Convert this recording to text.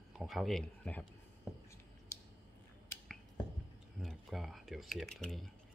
ของเขาเองนะครับ ก็เดี๋ยวเสียบตัวนี้